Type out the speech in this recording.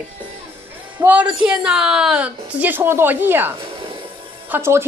我的天哪，直接充了多少亿啊！他昨天。